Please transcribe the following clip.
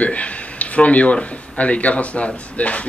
From Your elég elhasznált, de.